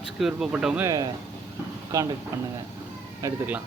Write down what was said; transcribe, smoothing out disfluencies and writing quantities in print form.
விருப்பப்பட்டவங்க contact பண்ணுங்கள், எடுத்துக்கலாம்.